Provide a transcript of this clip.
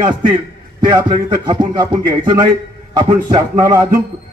असतील ते आपल्याला इथं खपून कापून घ्यायचं नाही. आपण शासनाला अजून.